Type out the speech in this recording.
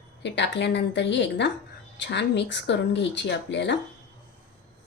हे टाकल्यानंतरही एकदा छान मिक्स करून घ्यायची आपल्याला.